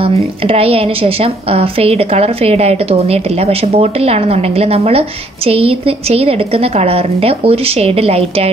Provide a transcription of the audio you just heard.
Dry ആയതിനു ശേഷം colour ഫെയ്ഡായിട്ട് തോന്നിയിട്ടില്ല. പക്ഷേ ബോട്ടിലാണെന്നുണ്ടെങ്കിൽ നമ്മൾ ചെയ്തെടുക്കുന്ന കളറിന്റെ ഒരു ഷെയ്ഡ് ലൈറ്റായിട്ട്.